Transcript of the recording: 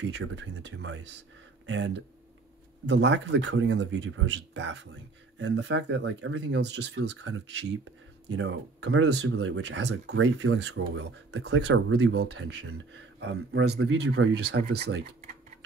Feature between the two mice. And the lack of the coating on the V2 Pro is just baffling. And the fact that like everything else just feels kind of cheap, you know, compared to the Superlight, which has a great feeling scroll wheel, the clicks are really well tensioned. Whereas the V2 Pro, you just have this like